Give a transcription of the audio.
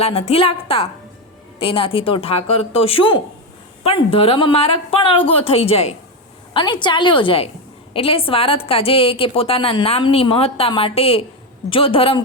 નથી લાગતા. તેનાથી તો ઠાકર તો શું, પણ ધર્મ માર્ગ પણ અળગો થઈ જાય અને ચાલ્યો જાય. એટલે સ્વાર્થ કાજે કે પોતાના નામની મહત્તા માટે જો ધર્મ.